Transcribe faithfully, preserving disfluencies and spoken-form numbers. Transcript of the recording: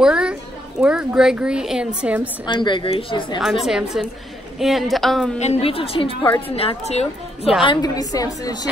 We're we're Gregory and Samson. I'm Gregory. She's Samson. I'm Samson. And um and we have to change parts in Act Two. So yeah. I'm gonna be Samson and she's